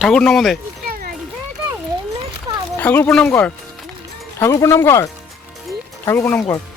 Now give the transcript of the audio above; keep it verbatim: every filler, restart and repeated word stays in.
ঠাকুর নমো দে, ঠাকুর প্রণাম কর, ঠাকুর প্রণাম কর, ঠাকুর প্রণাম কর।